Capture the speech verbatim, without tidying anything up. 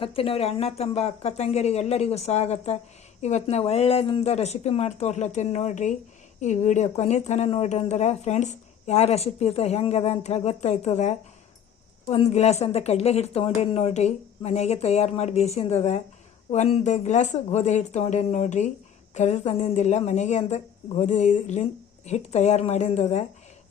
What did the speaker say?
ಹತ್ತಿನವ್ರಿ ಅಣ್ಣ ತಮ್ಮ ಅಕ್ಕ ತಂಗಿಯರಿಗೆ ಎಲ್ಲರಿಗೂ ಸ್ವಾಗತ. ಇವತ್ತು ನಾ ಒಳ್ಳೆದೊಂದು ರೆಸಿಪಿ ಮಾಡಿ ತೋರ್ಸ್ಲತ್ತೀನಿ ನೋಡ್ರಿ. ಈ ವಿಡಿಯೋ ಕೊನೆ ತನಕ ನೋಡ್ರಿ ಅಂದ್ರೆ ಫ್ರೆಂಡ್ಸ್, ಯಾವ ರೆಸಿಪಿ ಅದ ಹೆಂಗದ ಅಂತ ಹೇಳಿ ಗೊತ್ತಾಯ್ತದ. ಒಂದು ಗ್ಲಾಸ್ ಅಂತ ಕಡಲೆ ಹಿಟ್ಟು ತೊಗೊಂಡೇನಿ ನೋಡ್ರಿ, ಮನೆಗೆ ತಯಾರು ಮಾಡಿ ಬೇಸಿಂದದ. ಒಂದು ಗ್ಲಾಸ್ ಗೋಧಿ ಹಿಟ್ಟು ತೊಗೊಂಡೇನಿ ನೋಡ್ರಿ, ಖರೀದಿ ತಂದಿಂದಿಲ್ಲ, ಮನೆಗೆ ಅಂದ ಗೋಧಿ ಹಿಟ್ಟು ತಯಾರು ಮಾಡಿಂದದ.